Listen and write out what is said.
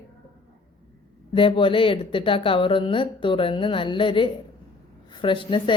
ഇതേപോലെ എടുത്തിട്ട് ആ കവറൊന്ന് തുറന്ന് നല്ലൊരു ഫ്രഷ്നെസ്.